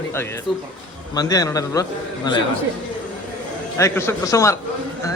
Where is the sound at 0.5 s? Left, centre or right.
Centre.